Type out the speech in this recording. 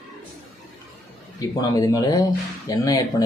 இப்போ நம்ம இது மேலே எண்ணெய் ஆட் பண்ண.